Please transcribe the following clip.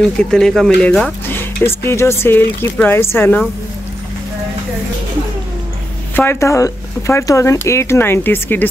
कितने का मिलेगा। इसकी जो सेल की प्राइस है ना 5890 इसकी।